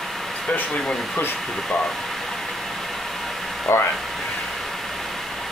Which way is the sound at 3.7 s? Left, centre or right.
Left.